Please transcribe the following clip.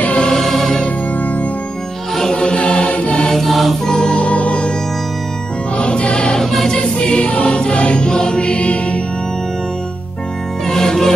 Heaven and earth are full of the majesty of thy glory. The